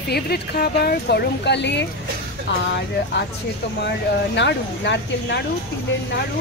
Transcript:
Favourite খাবার গরমকালে। আর আছে তোমার নাড়ু, নারকেল নাড়ু, তিলের নাড়ু।